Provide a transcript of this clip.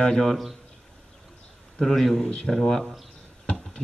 ဒါကြောင့်သူတို့တွေကိုဆရာတော်က